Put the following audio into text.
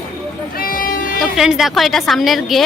তো ফ্রেন্ডস দেখো এটা সামনের গেট।